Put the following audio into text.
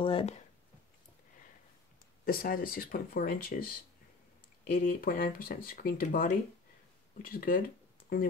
The size is 6.4 inches, 88.9% screen to body, which is good. Only